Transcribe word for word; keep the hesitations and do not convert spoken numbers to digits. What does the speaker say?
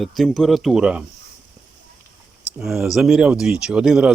Температура. Е, Заміряв двічі. Один раз.